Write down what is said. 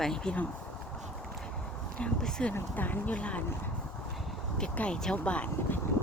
ไปพี่น้อง ย่างไปซื้อน้ำตาลอยู่ร้านใกล้ๆแถวบ้าน.